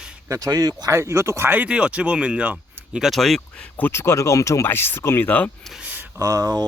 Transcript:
그러니까 저희 과일, 이것도 과일이 어찌 보면요. 그러니까 저희 고춧가루가 엄청 맛있을 겁니다.